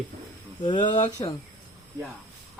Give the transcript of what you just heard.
Roll action. Yeah.